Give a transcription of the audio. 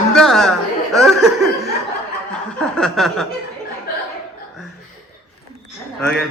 എന്താ? ഓക്കെ.